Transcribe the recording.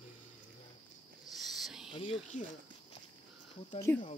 अनि यो के हो?